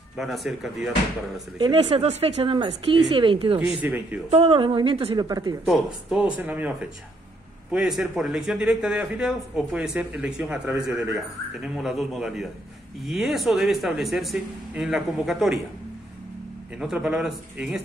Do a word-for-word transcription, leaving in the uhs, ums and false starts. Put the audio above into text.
Van a ser candidatos para la selección. En esas dos fechas nomás, quince y veintidós. quince y veintidós. Todos los movimientos y los partidos. Todos, todos en la misma fecha. Puede ser por elección directa de afiliados o puede ser elección a través de delegados. Tenemos las dos modalidades. Y eso debe establecerse en la convocatoria. En otras palabras, en este